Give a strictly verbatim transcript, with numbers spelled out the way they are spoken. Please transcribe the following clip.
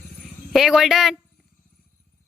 हे गोल्डन.